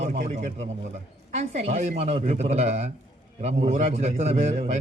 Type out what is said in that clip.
கேள்வி கேட்டுறோம் முதல்ல. சரிங்க. தாயுமானவர் திட்டத்துல கிராம ஊராட்சியில் எத்தனை பேர்?